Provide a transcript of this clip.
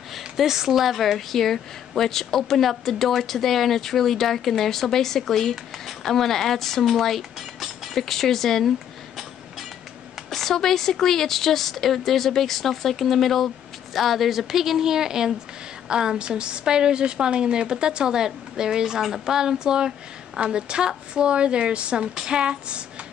This lever here, which opened up the door to there, and it's really dark in there. So basically, I'm going to add some light fixtures in. So basically, it's just, there's a big snowflake in the middle. There's a pig in here, and some spiders are spawning in there, but that's all that there is on the bottom floor. On the top floor, there's some cats.